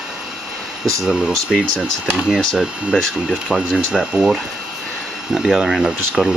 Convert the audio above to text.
This is a little speed sensor thing here, so it basically just plugs into that board. And at the other end I've just got a